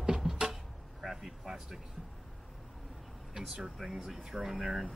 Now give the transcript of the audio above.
Crappy plastic insert things that you throw in there and